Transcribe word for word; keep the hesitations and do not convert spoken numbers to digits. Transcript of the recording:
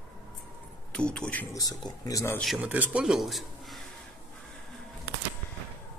Тут очень высоко. Не знаю, зачем это использовалось.